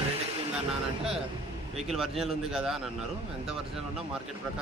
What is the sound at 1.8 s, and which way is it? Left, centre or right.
Speech, centre.